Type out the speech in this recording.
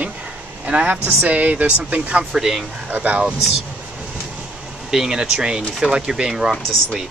And I have to say, there's something comforting about being in a train. You feel like you're being rocked to sleep.